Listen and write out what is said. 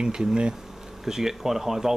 Ink in there because you get quite a high voltage.